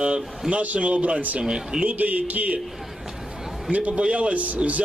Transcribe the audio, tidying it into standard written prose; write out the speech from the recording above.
Нашими обранцями. Люди, які не побоялись взяти.